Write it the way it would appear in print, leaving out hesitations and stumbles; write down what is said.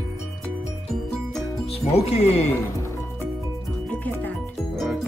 Smoking. Look at that.